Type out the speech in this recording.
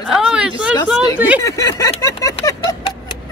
Oh, it's so salty.